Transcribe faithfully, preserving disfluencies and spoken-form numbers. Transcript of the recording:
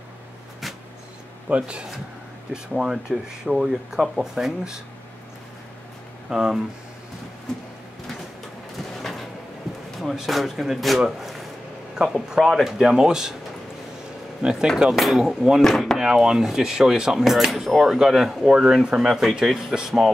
But just wanted to show you a couple things. Um, I said I was gonna do a couple product demos, and I think I'll do one right now on just show you something here. I just or got an order in from F H H, just a small